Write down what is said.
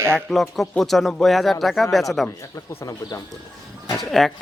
1,95,000 টাকা বেচা দাম। 1,95,000 দাম পড়বে। আচ্ছা, এক।